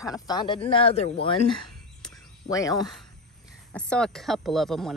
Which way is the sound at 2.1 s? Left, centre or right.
Centre.